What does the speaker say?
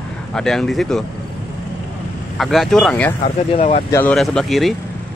Ada yang di situ. Agak curang ya, harusnya dia lewat jalur yang sebelah kiri.